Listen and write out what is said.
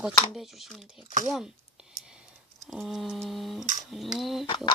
이거 준비해 주시면 되고요. 저는